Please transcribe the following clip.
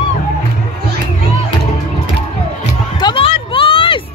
Come on, boys!